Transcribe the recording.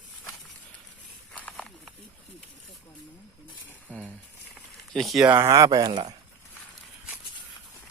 เคลียร์ๆ หาไปหั่นล่ะ